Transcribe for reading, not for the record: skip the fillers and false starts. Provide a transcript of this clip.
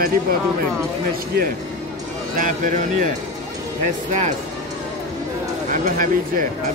بادومه، بیتمشکیه، زعفرانیه، پسته است، هویجه.